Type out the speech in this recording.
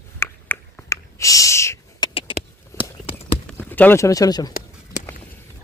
चलो चलो चलो चलो।